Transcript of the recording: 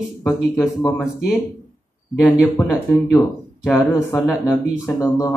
Pergi ke sebuah masjid dan dia pun nak tunjuk cara salat Nabi sallallahu.